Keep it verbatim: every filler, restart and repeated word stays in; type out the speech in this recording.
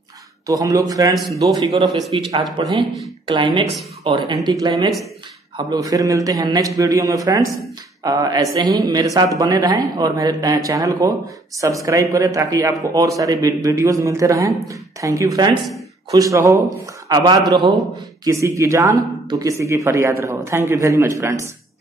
तो हम लोग फ्रेंड्स दो figure of speech आज पढ़ें, क्लाइमेक्स और एंटी क्लाइमेक्स। हम लोग फिर मिलते हैं नेक्स्ट वीडियो में फ्रेंड्स। ऐसे ही मेरे साथ बने रहें और मेरे चैनल को सब्सक्राइब करें ताकि आपको और सारे वीडियोस मिलते रहें। Thank you friends. खुश रहो, आबाद रहो, किसी की जान तो किसी की फरियाद रहो। Thank you very much friends.